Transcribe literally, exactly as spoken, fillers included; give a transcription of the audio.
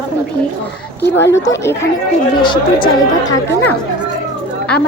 ভিড়। কী বলো তো, এখানে খুব বেশি তো জায়গা থাকে না। আমার।